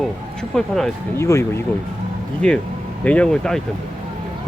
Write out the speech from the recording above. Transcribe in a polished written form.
슈퍼에 파는 아이스크림. 이거, 이거, 이거, 이거. 이게 냉장고에 딱 있던데.